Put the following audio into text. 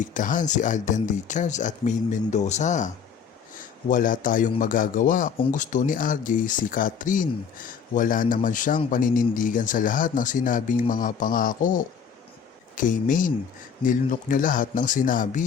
Diktahan si Alden Richards at Maine Mendoza. Wala tayong magagawa kung gusto ni RJ si Kathryn. Wala naman siyang paninindigan sa lahat ng sinabing mga pangako. Kay Maine, nilunok niya lahat ng sinabi.